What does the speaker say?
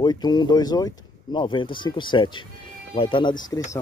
8128-9057. Vai estar na descrição.